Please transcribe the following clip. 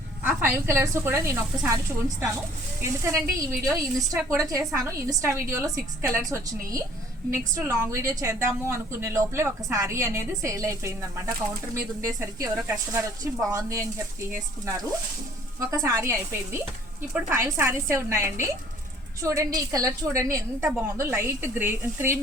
ఆ 5 కలర్స్ కూడా నేను ఒక్కసారి చూపిస్తాను. ఎందుకనంటే ఈ వీడియో ఇన్స్టా కూడా చేశాను. ఇన్స్టా వీడియోలో 6 కలర్స్ వచ్చినాయి. Next long video చేద్దాము అనుకునే లోపలే ఒక శారీ అనేది సేల్ అయిపోయింది అనమాట. కౌంటర్ మీద ఉండేసరికి ఎవరో కస్టమర్ వచ్చి బాగుంది అని చెప్పి తీసేసుకున్నారు. ఒక శారీ అయిపోయింది. ఇప్పుడు 5 శారీసే ఉన్నాయండి. చూడండి, ఈ కలర్ చూడండి ఎంత బాగుందో. Light grey cream.